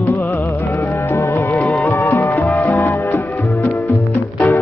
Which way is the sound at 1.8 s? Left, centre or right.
Left.